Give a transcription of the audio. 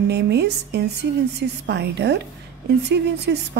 Name is Incy Wincy Spider. Incy Wincy.